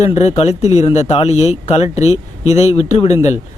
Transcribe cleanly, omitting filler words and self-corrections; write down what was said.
என்று கழுத்தில் இருந்த தாலியை கழற்றி இதை விற்றுவிடுங்கள்.